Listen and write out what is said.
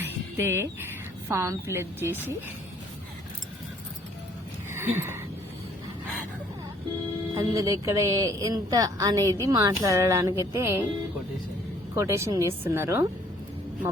అయితే form fill up చేసి అందులో ఇక్కడ ఎంత అనేది మాట్లాడడానికైతే కొటేషన్ చేస్తున్నారు. మా.